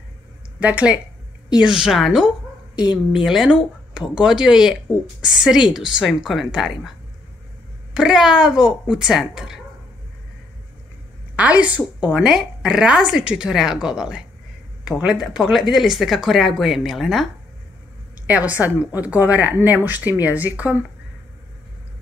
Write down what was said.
Dakle, i Žanu i Milenu pogodio je u sridu svojim komentarima. Pravo u centar. Ali su one različito reagovale. Videli ste kako reaguje Milena? Evo sad mu odgovara nemuštim jezikom.